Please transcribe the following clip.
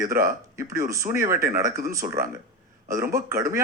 எதிரா இப்படி ஒரு சூனிய வேட்டை நடக்குதுன்னு சொல்றாங்க. அது ரொம்ப கடுமையான.